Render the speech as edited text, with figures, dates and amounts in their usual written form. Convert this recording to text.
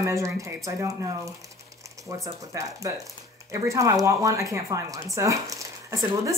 Measuring tapes. I don't know what's up with that, but every time I want one, I can't find one. So I said, well, this